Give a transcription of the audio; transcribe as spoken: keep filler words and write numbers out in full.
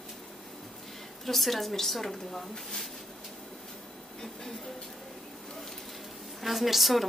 Трусы размер сорок два. Размер сорок.